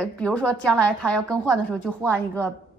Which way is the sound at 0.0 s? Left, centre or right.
Centre.